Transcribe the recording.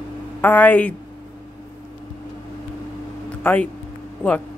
Look.